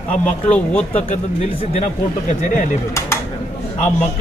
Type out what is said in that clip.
ಆ ಮಕ್ಕಳು ಓದ್ತಕ್ಕಂಥದ್ದು ನಿಲ್ಲಿಸಿ ದಿನ ಕೋರ್ಟು ಕಚೇರಿ ಅಲಿಬೇಕು. ಆ ಮಕ್ಕಳು.